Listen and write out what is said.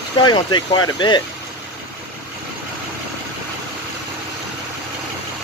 It's probably gonna take quite a bit.